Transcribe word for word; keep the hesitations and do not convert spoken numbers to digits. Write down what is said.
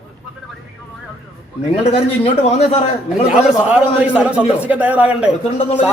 നിങ്ങളുടെ കാര്യം ഇങ്ങോട്ട് വന്നേ സാറേ. നിങ്ങൾ ഞാൻ സാറൊന്ന് ഈ സ്ഥലം സന്ദർശിക്കാൻ തയ്യാറാകണ്ടേ? പ്രസിഡന്റ് എന്നുള്ള.